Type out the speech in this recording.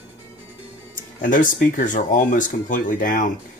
And those speakers are almost completely down.